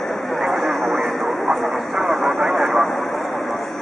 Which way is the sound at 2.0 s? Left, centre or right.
Centre.